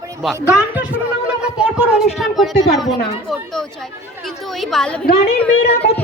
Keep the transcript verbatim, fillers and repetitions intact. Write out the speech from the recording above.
বাহ। গানটা শুরু না হলে আমরা পরপর অনুষ্ঠান করতে পারবো না। করতেও চায়, কিন্তু এই বাল্য গানের মেয়েরা।